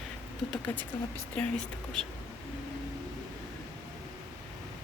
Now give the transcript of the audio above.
Тут така цікава пістрявість також.